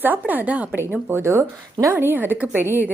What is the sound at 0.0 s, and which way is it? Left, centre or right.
Speech, right.